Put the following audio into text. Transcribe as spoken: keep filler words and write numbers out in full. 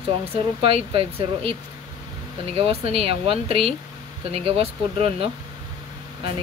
So ang zero five five zero eight. So nigawas na ni ang one three. So nigawas pod ron, no. Ani.